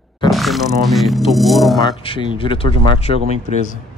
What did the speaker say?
Quero ter meu nome Toguro Marketing, diretor de marketing de alguma empresa.